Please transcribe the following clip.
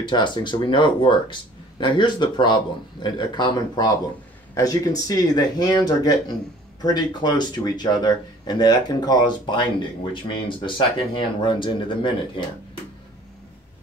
Testing, so we know it works. Now here's the problem, a common problem. As you can see, the hands are getting pretty close to each other, and that can cause binding, which means the second hand runs into the minute hand.